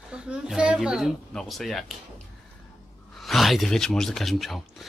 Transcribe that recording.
Я да ги видим, много са яки. Хайде, вече може да кажем чао.